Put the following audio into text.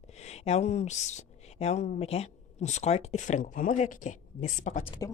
Como é que é? Uns cortes de frango. Vamos ver o que que é. Nesses pacotes que tem.